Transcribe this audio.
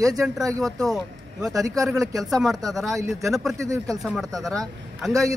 ಏಜೆಂಟ್ರಾಗಿ ಇವತ್ತು ಅಧಿಕಾರಿಗಳು ಕೆಲಸ ಮಾಡ್ತಾ ಇದಾರ, ಇಲ್ಲಿ ಜನಪ್ರತಿನಿಧಿಗಳು ಕೆಲಸ ಮಾಡ್ತಾ ಇದಾರ. ಹಂಗಾಗಿ.